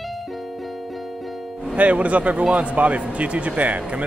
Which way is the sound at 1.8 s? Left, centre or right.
Right.